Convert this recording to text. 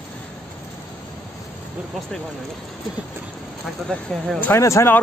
बरु बस्दै गर्ने हो कि। छैन छैन।